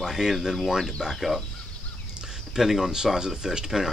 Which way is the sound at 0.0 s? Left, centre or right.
Centre.